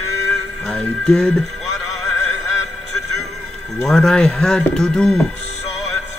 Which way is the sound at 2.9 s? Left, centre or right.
Centre.